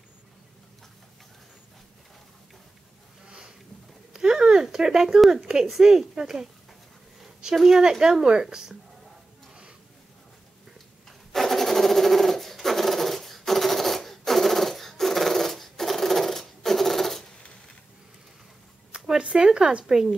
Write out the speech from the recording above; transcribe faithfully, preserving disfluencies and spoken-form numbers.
Uh-uh, turn it back on. Can't see. Okay. Show me how that gum works. What did Santa Claus bring you?